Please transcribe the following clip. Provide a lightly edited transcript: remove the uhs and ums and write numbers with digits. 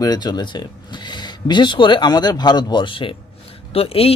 বেড়ে চলেছে, বিশেষ করে আমাদের ভারতবর্ষে। তো এই